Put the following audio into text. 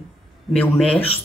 Meu mestre.